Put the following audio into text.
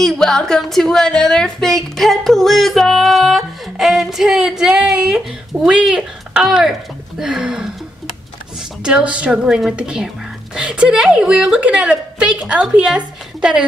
Welcome to another Fake Petpalooza! And today we are still struggling with the camera. Today we are looking at a fake LPS that is